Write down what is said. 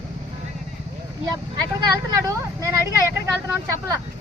ఎక్కడికి వెళ్తున్నాడు? నేను అడిగా ఎక్కడికి వెళ్తున్నావు అని చెప్పలా.